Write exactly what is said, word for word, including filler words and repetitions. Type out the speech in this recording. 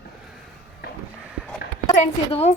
Friends, ಇದು.